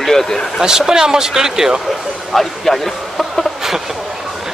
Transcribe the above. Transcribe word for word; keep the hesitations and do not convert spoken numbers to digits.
올려야 돼. 한 십 분에 한 번씩 끌릴게요. 아니, 그게 아니라.